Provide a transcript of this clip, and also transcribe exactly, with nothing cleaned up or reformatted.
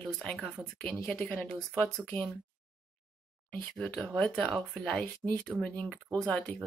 Lust, einkaufen zu gehen. Ich hätte keine Lust, fortzugehen. Ich würde heute auch vielleicht nicht unbedingt großartig was